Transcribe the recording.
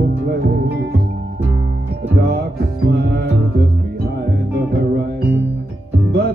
Place. A dark smile just behind the horizon. But